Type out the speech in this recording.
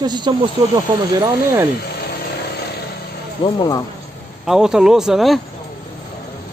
A gente já mostrou de uma forma geral, né, Ellen? Vamos lá. A outra lousa, né?